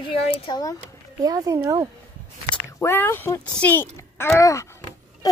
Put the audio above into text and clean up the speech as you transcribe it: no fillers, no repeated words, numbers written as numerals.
Did you already tell them? Yeah, they know. Well, let's see.